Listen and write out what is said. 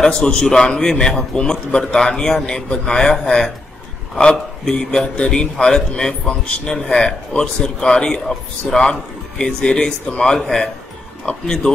1894 में हुकूमत बरतानिया ने बनाया है। अब भी बेहतरीन हालत में फंक्शनल है और सरकारी अफसरान के ज़ेर इस्तेमाल है। अपने दौर।